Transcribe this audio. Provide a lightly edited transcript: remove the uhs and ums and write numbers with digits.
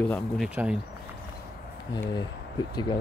That I'm going to try and put together.